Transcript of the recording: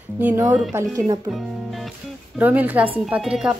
నీ నోరు పలికినప్పుడు. రోమీయులకు రాసిన పత్రిక.